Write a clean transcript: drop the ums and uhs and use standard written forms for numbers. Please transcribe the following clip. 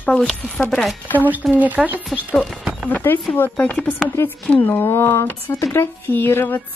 Получится собрать. Потому что мне кажется, что вот эти вот пойти посмотреть кино, сфотографироваться.